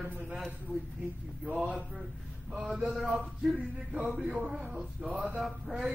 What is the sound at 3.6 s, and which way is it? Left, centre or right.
Speech, right.